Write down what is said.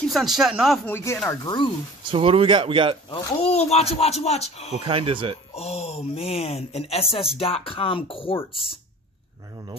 Keeps on shutting off when we get in our groove. So what do we got? We got... Oh, watch it, watch it, watch. What kind is it? Oh, man. An SS.com quartz. I don't know.